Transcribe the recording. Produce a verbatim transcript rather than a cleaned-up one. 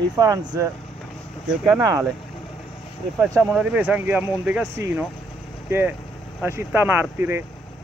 I fans del canale, e facciamo una ripresa anche a Monte Cassino, che è la città martire.